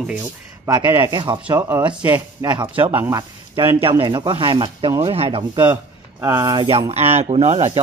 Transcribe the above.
Hiệu. Và cái này cái hộp số ESC, đây hộp số bằng mạch, cho nên trong này nó có hai mạch trong nối hai động cơ. Dòng A của nó là cho.